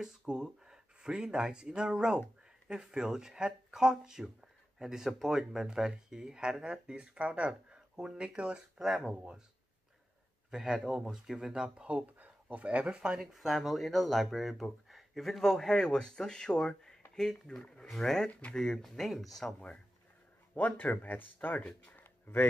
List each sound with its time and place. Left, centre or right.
0.3 s speech: centre
7.9 s speech: centre
8.2 s speech: right
10.5 s speech: centre
13.2 s speech: centre
18.2 s speech: centre
20.5 s speech: left
21.9 s a sound: left